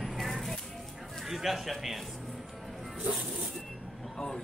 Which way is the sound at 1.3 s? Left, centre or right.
Centre.